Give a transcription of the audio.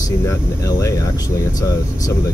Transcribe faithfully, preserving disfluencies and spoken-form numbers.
Seen that in L A actually. It's uh, some of the